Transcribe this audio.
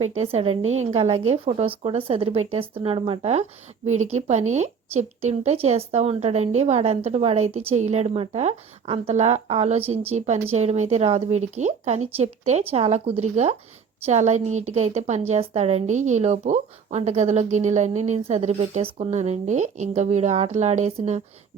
పెట్టేశాడండి. ఇంకా అలాగే ఫొటోస్ కూడా సదిరి పెట్టేస్తున్నాడు అనమాట. వీడికి పని చెప్తుంటే చేస్తూ ఉంటాడండి. వాడంతట వాడైతే చేయలేడనమాట. అంతలా ఆలోచించి పని చేయడం అయితే రాదు వీడికి. కానీ చెప్తే చాలా కుదిరిగా చాలా నీట్గా అయితే పని చేస్తాడండి. ఈలోపు వంటగదిలో గిన్నెలన్నీ నేను సదిరి పెట్టేసుకున్నానండి. ఇంకా వీడు ఆటలాడేసిన.